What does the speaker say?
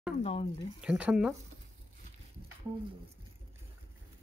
나오는데. 괜찮나?